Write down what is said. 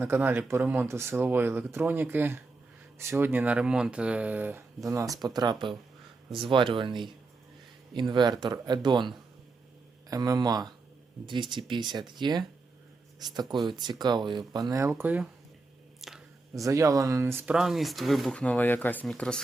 На каналі по ремонту силової електроніки. Сьогодні на ремонт до нас потрапив зварювальний інвертор Edon MMA 250E з такою цікавою панелкою. Заявлена несправність, вибухнула якась.